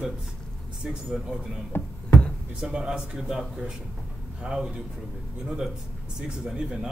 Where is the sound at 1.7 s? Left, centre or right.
Left.